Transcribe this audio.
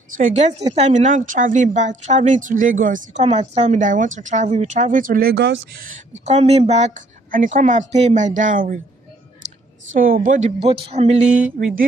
So it gets the time he now traveling back, traveling to Lagos. He come and tell me that I want to travel. We travel to Lagos, we coming back, and he come and pay my dowry. So both family, we did.